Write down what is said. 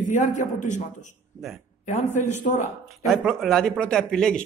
Διάρκεια ποτίσματος. Ναι. Εάν θέλεις τώρα. Δηλαδή πρώτα επιλέγεις.